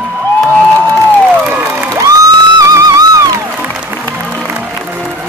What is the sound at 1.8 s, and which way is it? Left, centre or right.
Music, right.